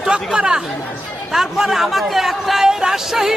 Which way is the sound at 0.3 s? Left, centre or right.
Centre.